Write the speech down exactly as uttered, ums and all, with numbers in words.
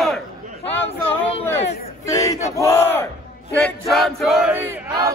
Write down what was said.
House the homeless! Feed the poor! Kick John Tory out!